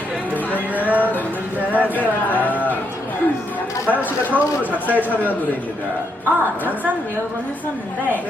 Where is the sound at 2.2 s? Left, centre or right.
Left.